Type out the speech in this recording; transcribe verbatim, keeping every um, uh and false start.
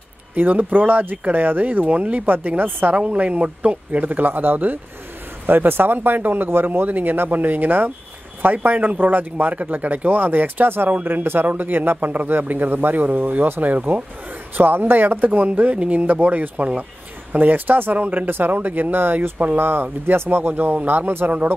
இது வந்து ப்ரோலாஜிக் கிடையாது. இது ஒன்லி பார்த்தீங்கன்னா சரவுண்ட் லைன் மட்டும் எடுத்துக்கலாம். அதாவது இப்போ செவன் பாயிண்ட் ஒன்றுக்கு வரும்போது நீங்கள் என்ன பண்ணுவீங்கன்னா five point one Pro Logic மார்க்கெட்டில் கிடைக்கும். அந்த எக்ஸ்ட்ரா சரவுண்ட் ரெண்டு சரவுண்டுக்கு என்ன பண்ணுறது அப்படிங்கிறது மாதிரி ஒரு யோசனை இருக்கும். ஸோ அந்த இடத்துக்கு வந்து நீங்கள் இந்த போர்டை யூஸ் பண்ணலாம். அந்த எக்ஸ்ட்ரா சரவுண்ட் ரெண்டு சரவுண்டுக்கு என்ன யூஸ் பண்ணலாம், வித்தியாசமாக கொஞ்சம் நார்மல் சரவுண்டோட.